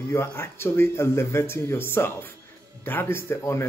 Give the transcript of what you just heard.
You are actually elevating yourself. That is the honest.